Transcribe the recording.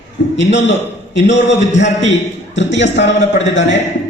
ಇನ್ನೋರ್ವ ವಿದ್ಯಾರ್ಥಿ ತೃತೀಯ ಸ್ಥಾನವನ್ನು ಪಡೆದಿದ್ದಾನೆ.